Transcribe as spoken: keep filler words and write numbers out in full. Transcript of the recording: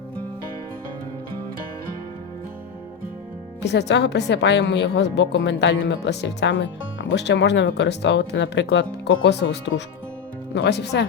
Після цього присипаємо його з боку миндальними пластівцями, або ще можна використовувати, наприклад, кокосову стружку. Ну ось і все.